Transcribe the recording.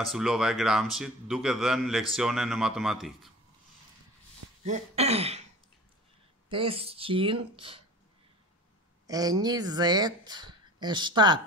Sulova e Gramshit, duke dhënë leksione në matematikë. 527.